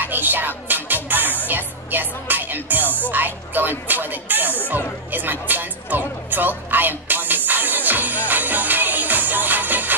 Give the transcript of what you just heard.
A shout out from Obama. Yes, yes, I am ill. I going for the kill. Oh, is my son's oh troll. I am on the.